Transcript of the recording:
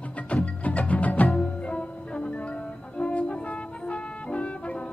(no speech)